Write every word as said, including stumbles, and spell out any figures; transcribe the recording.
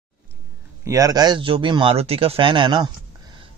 यार गाइस, जो भी मारुति का फ़ैन है ना।